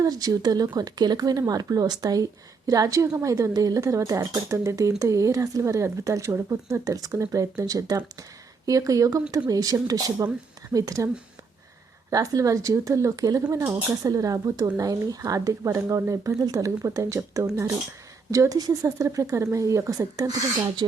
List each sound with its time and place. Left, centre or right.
0.0 s speech: right
12.1 s speech: right